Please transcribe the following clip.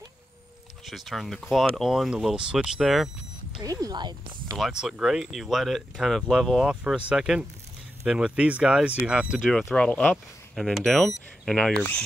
She's turned the quad on, the little switch there. Green lights. The lights look great. You let it kind of level off for a second. Then with these guys, you have to do a throttle up and then down, and now you're